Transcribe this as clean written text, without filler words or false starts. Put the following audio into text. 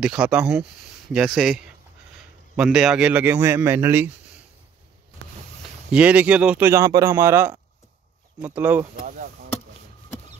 दिखाता हूँ, जैसे बंदे आगे लगे हुए हैं मैनुअली। ये देखिए दोस्तों, जहाँ पर हमारा मतलब।